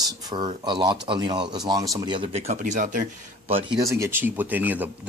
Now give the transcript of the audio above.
For a lot, you know, as long as some of the other big companies out there, but he doesn't get cheap with any of the